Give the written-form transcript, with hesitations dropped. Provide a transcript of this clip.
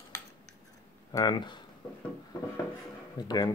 And again,